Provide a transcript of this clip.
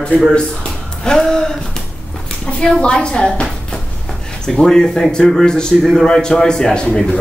Tubers. I feel lighter. It's like, what do you think, Tubers? Did she do the right choice? Yeah, she made the